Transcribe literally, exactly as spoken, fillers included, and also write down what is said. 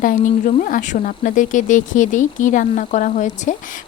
Dining রুমে। আসুন আপনাদেরকে দেখিয়ে দিই কি রান্না করা হয়েছে।